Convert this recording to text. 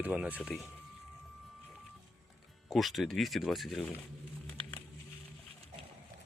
12. Коштує 220 гривень.